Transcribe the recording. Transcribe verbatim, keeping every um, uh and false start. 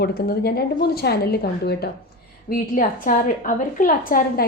കൊടുക്കുന്നത് ഞാൻ രണ്ട് മൂന്ന് ചാനലിൽ കണ്ടു കേട്ടോ. വീട്ടിൽ അച്ചാർ, അവർക്കുള്ള അച്ചാറുണ്ടാക്കി.